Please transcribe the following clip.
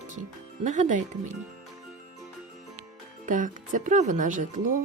Нагадайте мені. Так, це право на житло,